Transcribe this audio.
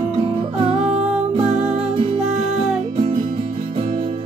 All my life.